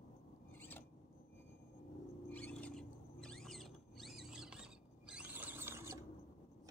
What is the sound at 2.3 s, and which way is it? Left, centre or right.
Rodents, centre.